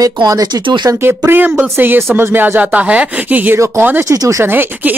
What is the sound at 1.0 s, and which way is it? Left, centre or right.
Speech, right.